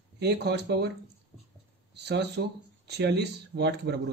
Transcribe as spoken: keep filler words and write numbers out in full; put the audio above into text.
एक horse power सात सौ छियालीस वाट के बराबर।